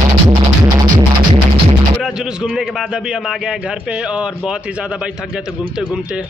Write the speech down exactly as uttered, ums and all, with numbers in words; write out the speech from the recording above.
पूरा जुलूस घूमने के बाद अभी हम आ गए हैं घर पे और बहुत ही ज़्यादा भाई थक गए थे घूमते घूमते।